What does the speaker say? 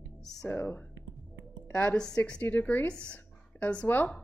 So that is 60 degrees as well.